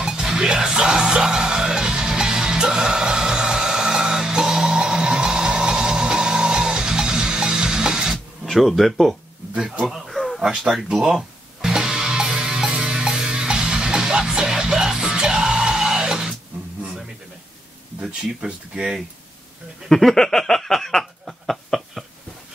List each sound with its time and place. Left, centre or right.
0.0 s music: centre
8.5 s speech: centre
10.0 s a sound: centre
10.4 s speech: centre
11.6 s music: centre
18.4 s speech: right
19.9 s a sound: centre